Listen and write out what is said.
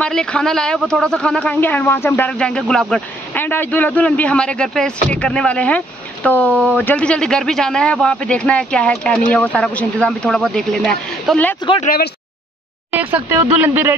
हमारे लिए खाना लाया, वो थोड़ा सा खाना खाएंगे एंड वहाँ से हम डायरेक्ट जाएंगे गुलाबगढ़। एंड आज दूल्हा दुल्हन भी हमारे घर पे स्टे करने वाले हैं, तो जल्दी जल्दी घर भी जाना है, वहाँ पे देखना है क्या है क्या नहीं है, वो सारा कुछ इंतजाम भी थोड़ा बहुत देख लेना है। तो let's go driver. देख सकते हो दुल्हन भी रेडी।